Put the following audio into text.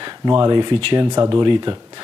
Nu are eficiența dorită.